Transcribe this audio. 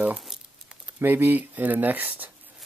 So maybe in the next